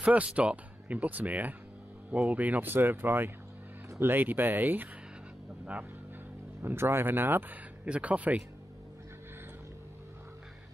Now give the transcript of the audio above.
First stop in Buttermere, while being observed by Lady Bay and Driver Nab, is a coffee.